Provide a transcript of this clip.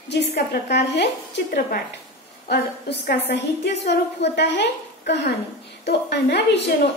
जिसका प्रकार है चित्रपाठ और उसका साहित्य स्वरूप होता है કહાની. તો આના વિશેનો